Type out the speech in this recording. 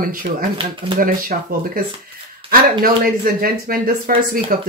True. I'm going to shuffle because I don't know, ladies and gentlemen, this first week of